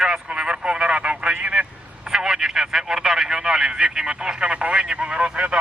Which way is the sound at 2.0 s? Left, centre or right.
Centre.